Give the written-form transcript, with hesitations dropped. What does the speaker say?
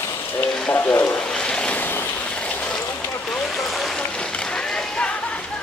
En Marcel.